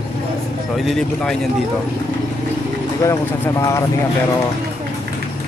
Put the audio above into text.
So ililibot na kayo niyan dito. Hindi ko alam kung saan saan makakarating yan, pero.